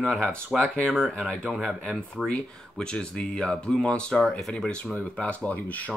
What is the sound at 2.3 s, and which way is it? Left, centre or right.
Speech, centre.